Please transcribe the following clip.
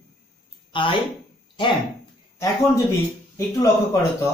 I am. এখন যদি একটু লক্ষ্য করো তো।